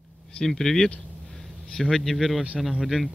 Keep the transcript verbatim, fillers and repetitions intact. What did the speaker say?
Всім привіт! Сьогодні вирвався на годинку.